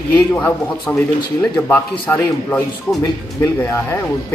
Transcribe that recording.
ये जो है बहुत संवेदनशील है। जब बाकी सारे एम्प्लॉयज़ को मिल गया है, उन।